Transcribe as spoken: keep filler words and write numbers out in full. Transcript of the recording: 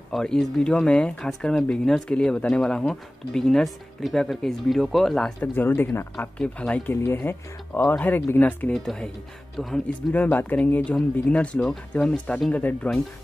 और इस वीडियो में खासकर मैं बिगिनर्स के लिए बताने वाला हूं, तो बिगिनर्स कृपया करके इस वीडियो को लास्ट तक ज़रूर देखना, आपके भलाई के लिए है और हर एक बिगिनर्स के लिए तो है ही। तो हम इस वीडियो में बात करेंगे जो हम बिगिनर्स लोग जब हम स्टार्टिंग करते हैं ड्राइंग।